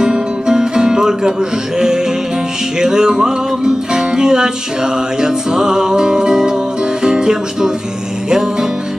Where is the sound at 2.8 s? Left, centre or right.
Centre.